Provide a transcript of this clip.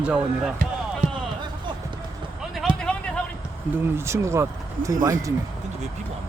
자원이라. 근데 오늘 이 친구가 되게 많이 뛰네. 근데 왜 비보 안?